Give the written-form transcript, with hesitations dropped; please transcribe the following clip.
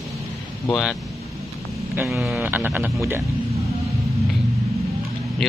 Buat anak-anak muda.